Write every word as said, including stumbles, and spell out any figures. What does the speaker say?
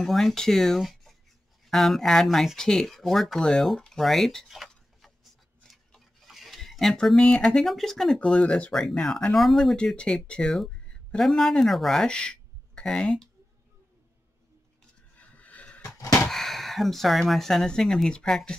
I'm going to um, add my tape or glue, right? And for me, I think I'm just gonna glue this right now. I normally would do tape too, but I'm not in a rush, okay? I'm sorry, my son is singing. He's practicing.